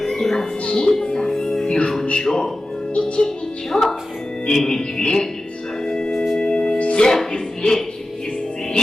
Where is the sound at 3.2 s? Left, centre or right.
Centre.